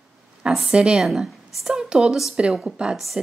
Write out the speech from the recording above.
A Serena. Estão todos preocupados.